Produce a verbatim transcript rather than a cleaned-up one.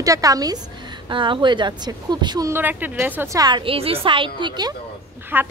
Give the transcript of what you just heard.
এটা কামিজ হয়ে যাচ্ছে, খুব সুন্দর একটা ড্রেস হচ্ছে। আর এই যে সাইড থেকে হাত।